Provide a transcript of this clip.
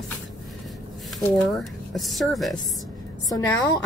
For a service. So now